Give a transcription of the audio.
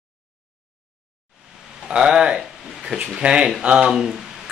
All right, Coach McCain.